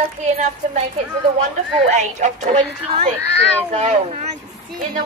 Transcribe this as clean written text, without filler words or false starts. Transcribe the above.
Lucky enough to make it to the wonderful age of 26 years old. In the